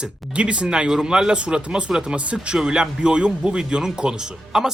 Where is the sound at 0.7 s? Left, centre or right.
Centre.